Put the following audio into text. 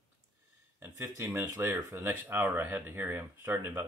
And 15 minutes later, for the next hour, I had to hear him, starting about